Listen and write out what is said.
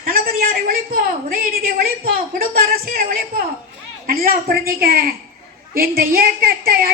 தளபதியாரை ஒழிப்போம், உதயநிதியை ஒழிப்போம், குடும்ப அரசியலை ஒழிப்போம். நல்லா புரிஞ்சுக்க, இந்த இயக்கத்தை.